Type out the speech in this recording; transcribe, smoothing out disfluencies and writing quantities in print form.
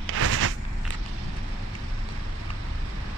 (no speech)